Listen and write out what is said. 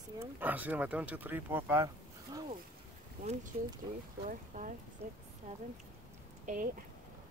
See them? I see them right there. 1, 2, 3, 4, 5. Oh. 1, 2, 3, 4, 5, 6, 7, 8.